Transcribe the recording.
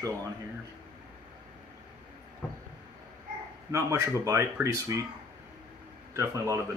On here. Not much of a bite, pretty sweet. Definitely a lot of